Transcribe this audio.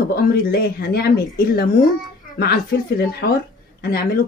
بأمر الله هنعمل الليمون مع الفلفل الحار، هنعمله.